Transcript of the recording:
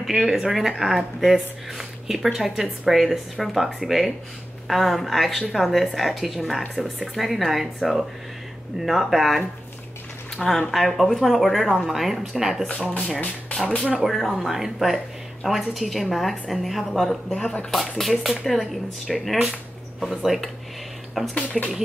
Do is we're gonna add this heat protectant spray. This is from Foxybae. I actually found this at TJ Maxx. It was $6.99, so not bad. I always want to order it online. I'm just gonna add this all in my hair. I always want to order it online, but I went to TJ Maxx and they have a lot of, they have like Foxybae stuff there, like even straighteners. I was like, I'm just gonna pick it.